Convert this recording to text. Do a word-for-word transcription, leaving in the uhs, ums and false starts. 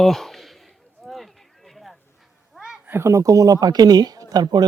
এখনো কমলা পাকেনি, তারপরে।